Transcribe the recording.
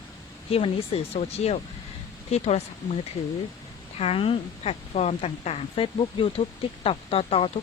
ที่วันนี้สื่อโซเชียล ที่โทรศัพท์มือถือทั้งแพลตฟอร์มต่างๆ Facebook YouTube TikTok ต่อๆทุก